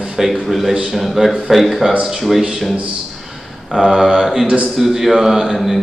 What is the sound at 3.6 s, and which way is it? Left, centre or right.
A man's voice, centre.